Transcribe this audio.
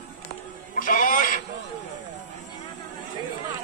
शाबाश।